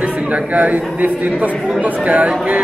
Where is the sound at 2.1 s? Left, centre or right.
Right.